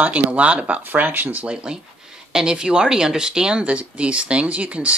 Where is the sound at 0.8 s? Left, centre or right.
Right.